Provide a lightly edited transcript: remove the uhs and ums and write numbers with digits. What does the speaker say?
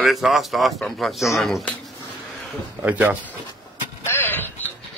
Ales asta, asta îmi place cel mai mult. Uite asta.